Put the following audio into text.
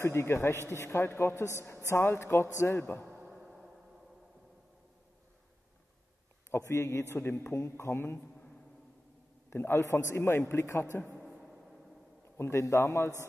Für die Gerechtigkeit Gottes zahlt Gott selber. Ob wir je zu dem Punkt kommen, den Alfons immer im Blick hatte und den damals